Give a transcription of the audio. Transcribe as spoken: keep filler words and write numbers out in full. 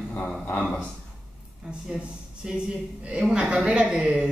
A, a ambas. Así es, sí, sí. Es una carrera que